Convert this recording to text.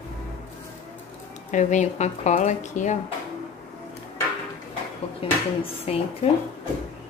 Aí eu venho com a cola aqui, ó. Um pouquinho aqui no centro.